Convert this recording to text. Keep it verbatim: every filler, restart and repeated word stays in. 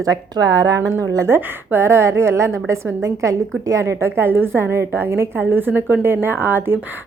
Director ആരാണെന്നുള്ളത്. വേറെ ആരുമല്ല, നമ്മുടെ സ്വന്തം കല്ലുക്കുട്ടിയാണ് കേട്ടോ, കല്ലൂസാണ് കേട്ടോ. അങ്ങനെ കല്ലൂസിനെ കൊണ്ട് തന്നെ ആദ്യം.